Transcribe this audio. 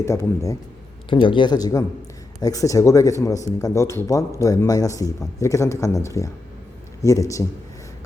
있다 보면 돼. 그럼 여기에서 지금 x제곱의 계수 물었으니까 너 두 번, 너 n-2번 이렇게 선택한다는 소리야. 이해됐지?